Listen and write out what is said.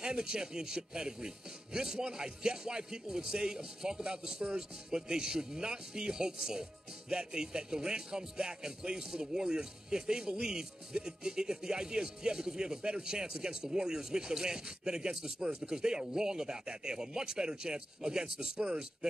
And the championship pedigree. This one, I get why people would say, talk about the Spurs, but they should not be hopeful that Durant comes back and plays for the Warriors if they believe, if the idea is, yeah, because we have a better chance against the Warriors with Durant than against the Spurs, because they are wrong about that. They have a much better chance against the Spurs than